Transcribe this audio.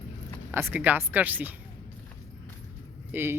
আজকে গাছ কাটছি, এই।